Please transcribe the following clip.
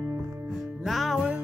Now.